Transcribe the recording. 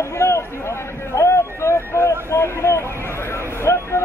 Evet, sakin ol.